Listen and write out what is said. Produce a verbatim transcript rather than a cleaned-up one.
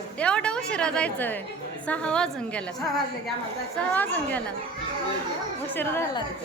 एवढं उशिरा जायचंय? सहा वाजून गेला. सहा वाजले की आम्हाला जायचं. सहा वाजून गेला, उशीर झाला.